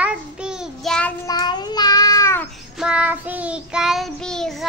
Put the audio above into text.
रब्बी जल्लल्लाह मा फी कल्बी।